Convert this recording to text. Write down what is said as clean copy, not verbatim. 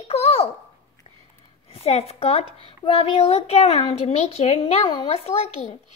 Cool, said Scott. Robbie looked around to make sure no one was looking.